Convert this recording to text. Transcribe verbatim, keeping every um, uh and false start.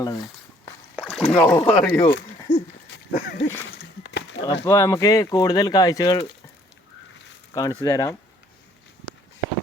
How are you? അപ്പോൾ നമുക്ക് കൂടുതൽ കാഴ്ചകൾ കാണിച്ചു തരാം.